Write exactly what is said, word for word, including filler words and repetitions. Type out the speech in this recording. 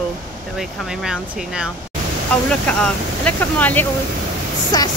That we're coming round to now. Oh, look at her. Look at my little sassy.